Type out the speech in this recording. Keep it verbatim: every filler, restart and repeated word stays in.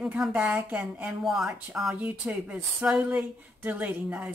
Come back and, and watch. Uh, YouTube is slowly deleting those.